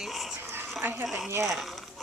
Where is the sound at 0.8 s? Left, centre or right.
Right.